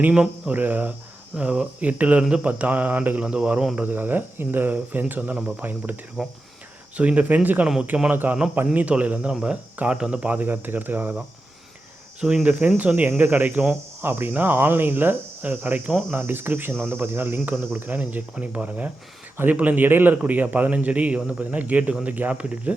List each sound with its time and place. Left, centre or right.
0.0 s speech: centre
3.8 s speech: right
6.2 s speech: centre
6.9 s speech: centre
12.2 s speech: centre